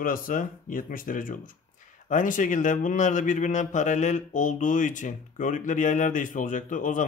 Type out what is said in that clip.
Burası 70 derece olur. Aynı şekilde bunlar da birbirine paralel olduğu için gördükleri yaylar da eşit olacaktı. O zaman